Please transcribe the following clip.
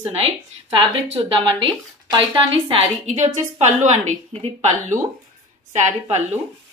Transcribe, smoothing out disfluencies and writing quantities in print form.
ఉన్నాయి. ఫ్యాబ్రిక్ చూద్దామండి. పైతానీ శారీ. ఇది వచ్చేసి పళ్ళు అండి. ఇది పళ్ళు, శారీ పళ్ళు.